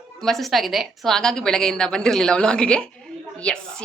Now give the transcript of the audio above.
ತುಂಬ ಸುಸ್ತಾಗಿದೆ. ಸೊ ಹಾಗಾಗಿ ಬೆಳಗ್ಗೆಯಿಂದ ಬಂದಿರಲಿಲ್ಲ ವ್ಲಾಗಿಗೆ. ಎಸ್.